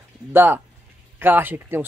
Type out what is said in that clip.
Da caixa que tem um